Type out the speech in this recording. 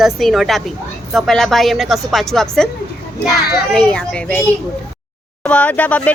10ની not આપી તો પેલા ભાઈ એમને કશું પાછું આપશે? નહીં આપે. Very good. બધા બબ્બે.